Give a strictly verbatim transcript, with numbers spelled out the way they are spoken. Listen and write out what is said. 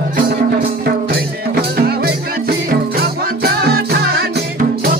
कहिले होला होइ कान्छी आफन्त ठानी।